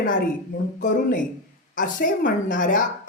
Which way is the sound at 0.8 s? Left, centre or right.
Left.